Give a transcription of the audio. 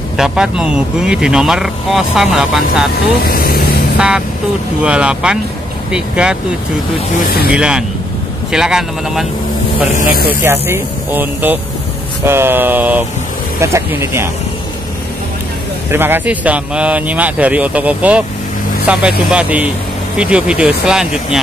Dapat menghubungi di nomor 081 128 3779. Silakan teman-teman bernegosiasi untuk kecek unitnya. Terima kasih sudah menyimak dari Otokoko. Sampai jumpa di video-video selanjutnya.